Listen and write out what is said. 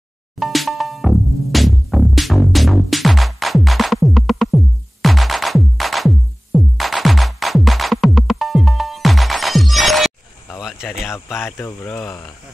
Awak cari apa tu, bro?